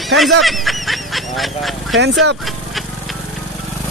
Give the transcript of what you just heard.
Hands up. Hands up.